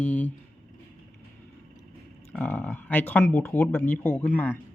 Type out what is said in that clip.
ไอคอนบลูทูธแบบนี้โผล่ขึ้นมา